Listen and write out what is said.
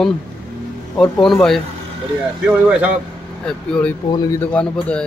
और पवन भाई? बढ़िया। हैप्पी होली भाई साहब। हैप्पी होली। पवन की दुकान पर है।